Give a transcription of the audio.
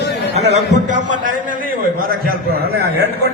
અને લગભગ ગામમાં ટાઈમે નહીં હોય મારા ખ્યાલ પ્રમાણે. અને હેડક્વાર્ટર.